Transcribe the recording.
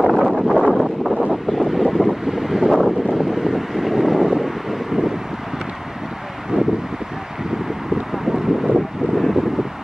(no speech)